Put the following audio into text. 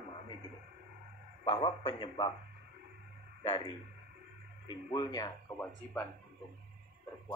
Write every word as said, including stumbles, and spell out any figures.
Memahami gini, bahwa penyebab dari timbulnya kewajiban untuk berpuasa.